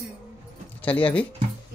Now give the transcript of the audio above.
चलिए अभी।